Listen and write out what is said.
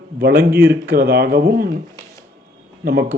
வழங்கியிருக்கிறதாகவும் நமக்கு.